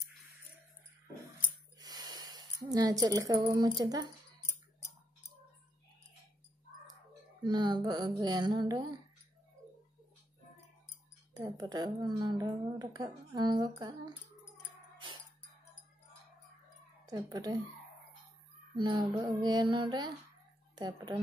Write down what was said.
ᱱᱚᱣᱟ ᱪᱮᱫ ᱞᱮᱠᱟ ᱵᱚ ᱢᱩᱪᱟᱹᱫᱟ? ᱱᱚᱣᱟ ᱵᱚ ᱟᱹᱜᱩᱭᱟ ᱱᱚᱰᱮ, ᱛᱟᱨᱯᱚᱨᱮ ᱟᱵᱚ ᱱᱚᱰᱮ ᱵᱚ ᱨᱟᱠᱟᱵ ᱟᱬᱜᱚ ᱠᱟᱜᱼᱟ᱾ ᱛᱟᱨᱯᱚᱨᱮ ᱱᱚᱣᱟ ᱵᱚ ᱟᱹᱜᱩᱭᱟ ᱱᱚᱰᱮ, ᱛᱟᱨᱯᱚᱨᱮ᱾